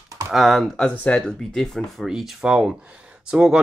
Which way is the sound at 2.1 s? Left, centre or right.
Centre.